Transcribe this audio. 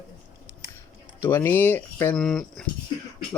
ตัวนี้เป็น